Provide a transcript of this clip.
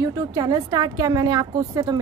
YouTube channel start किया मैंने आपको उससे तो।